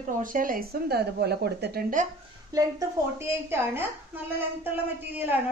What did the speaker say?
Crochet ലൈസും അതുപോലെ കൊടുത്തിട്ടുണ്ട്. Length 48 ആണ്. നല്ല ലെങ്ത് ഉള്ള മെറ്റീരിയൽ ആണ്.